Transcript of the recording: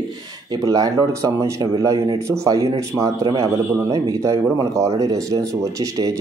ఇప్పుడు ల్యాండ్ లార్డ్కి సంబంధించిన villa units 5 units మాత్రమే అవైలబుల్ ఉన్నాయి. మిగతావి కూడా మనకు ఆల్రెడీ రెసిడెన్స్ వచ్చి స్టే.